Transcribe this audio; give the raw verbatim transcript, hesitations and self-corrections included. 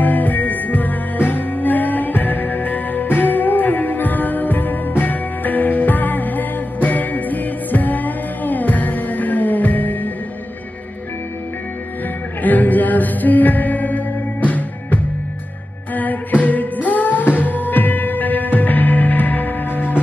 Is my name, you know I have been detained, and I feel I could die.